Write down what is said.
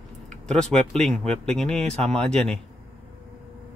Terus weblink ini sama aja nih.